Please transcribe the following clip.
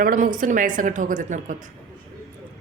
ಮುಗಿಸು, ಮ್ಯಾಗ ಸಂಗಟ ಹೋಗೋದೈತೆ ನಡ್ಕೋತ.